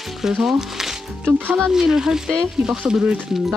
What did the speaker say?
그래서 좀 편한 일을 할 때 이박사 노래를 듣는다.